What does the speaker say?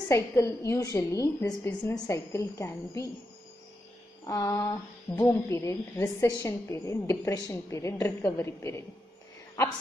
Cycle, usually this business cycle can be boom period, recession period, depression period, recovery period. Up.